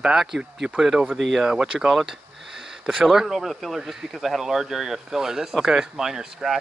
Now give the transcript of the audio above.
Back, you put it over the, what you call it? The filler? I put it over the filler just because I had a large area of filler. This is just minor scratches.